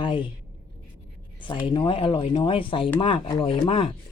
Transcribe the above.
ใส่น้อยอร่อยน้อย ใส่มากอร่อยมาก